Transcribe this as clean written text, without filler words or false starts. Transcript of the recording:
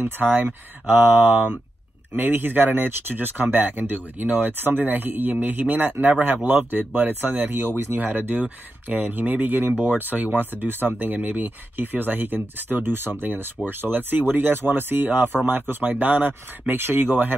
Time, maybe he's got an itch to just come back and do it. You know, it's something that he may not never have loved it, but it's something that he always knew how to do, and he may be getting bored, so he wants to do something, and maybe he feels like he can still do something in the sport. So let's see. What do you guys want to see from Marcos Maidana? Make sure you go ahead.